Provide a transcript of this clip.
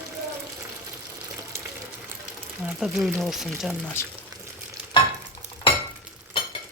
Bunlar da böyle olsun canlar.